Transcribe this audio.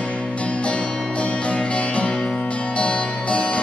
(no speech)